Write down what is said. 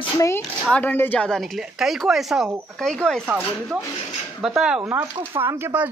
में ही 8 अंडे ज़्यादा निकले। कई को ऐसा हो, कई को ऐसा बोले तो बताया हूँ ना आपको, फार्म के पास।